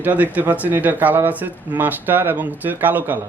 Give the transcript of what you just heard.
এটা দেখতে পাচ্ছেন, এটার কালার আছে মাস্টার এবং হচ্ছে কালো কালার।